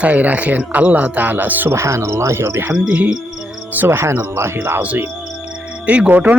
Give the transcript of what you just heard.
রাখেন আল্লাহ তাআলা। সুবহানাল্লাহি ওয়া বিহামদিহি, সুবহানাল্লাহিল আযীম। এই ঘটনা।